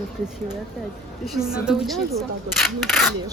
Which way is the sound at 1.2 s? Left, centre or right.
Centre.